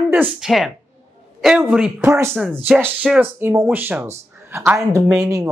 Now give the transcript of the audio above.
Understand every person's gestures, emotions and meaning.